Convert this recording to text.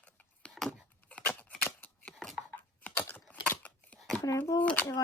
그리고 이거.